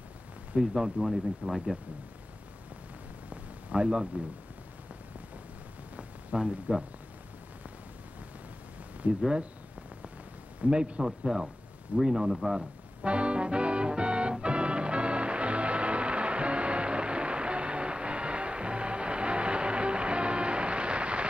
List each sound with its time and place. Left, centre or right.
0.6 s speech: centre
3.7 s a man's voice: right
6.3 s a man's voice: right
9.0 s speech: right
10.6 s a man's voice: right
11.1 s speech: centre
13.0 s music: right